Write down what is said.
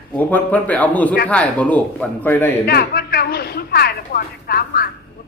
โอ้เพิ่นไปเอามือสุดท้ายบ่ลูกมันค่อยได้ จ้าเพิ่นไปเอามือสุดท้ายแล้วพ่อได้350